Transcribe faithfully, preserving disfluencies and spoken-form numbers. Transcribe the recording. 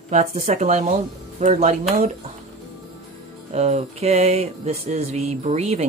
That's the second lighting mode. Third lighting mode. Okay, this is the breathing.